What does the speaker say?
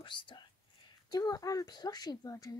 Star. Do it on plushie version.